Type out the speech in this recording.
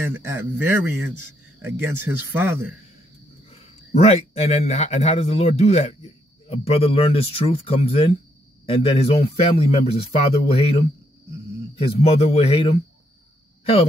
At variance against his father. Right. And how does the Lord do that? A brother learned this truth, comes in, and then his own family members, his father will hate him. His mother will hate him. Hell,